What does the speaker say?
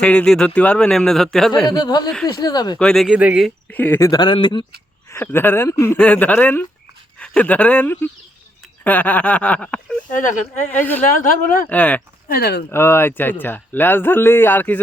ছেড়ে দিয়ে ধরতে পারবেন? এমনি ধরতে পারবেন? ছেড়ে ধরলে পিছলে যাবে। কই দেখি দেখি, ধরেন দিন, ধরেন ধরেন ধরেন। এই দেখেন, এই যে ল্যাজ ধরবো না? হ্যাঁ। এই দেখেন। ও আচ্ছা আচ্ছা, ল্যাজ ধরলি আর কিছু।